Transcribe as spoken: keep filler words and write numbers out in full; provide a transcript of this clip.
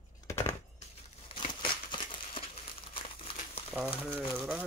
Traje, traje.